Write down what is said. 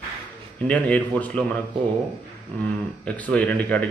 Indian air ఫోర్స్లో మనకు XY రెండు category.